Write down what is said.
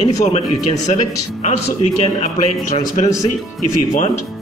Any format you can select. Also, you can apply transparency if you want.